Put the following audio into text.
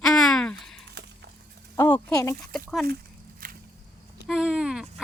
โอเคนะคะทุกคน